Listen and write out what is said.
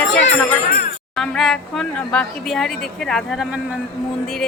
এখন আবার আমরা এখন বাঁকে বিহারি দেখে রাধারমন মন্দিরে।